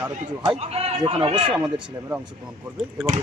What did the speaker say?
আরও কিছু হয়, যেখানে অবশ্যই আমাদের ছেলেমেয়েরা অংশগ্রহণ করবে এবং।